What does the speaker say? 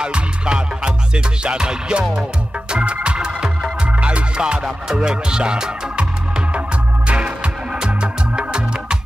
We call conception. Yo, I father correction.